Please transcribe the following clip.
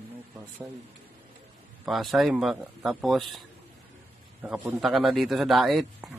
Pasay. Pasay, tapos nakapunta ka na dito sa Daet.